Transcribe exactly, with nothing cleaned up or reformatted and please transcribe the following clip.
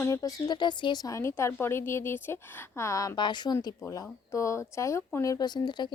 পনির পাসিন্দাটা শেষ হয়নি, তারপরেই দিয়ে দিয়েছে বাসন্তী পোলাও। তো যাই হোক, পনির পাসিন্দাটাকে।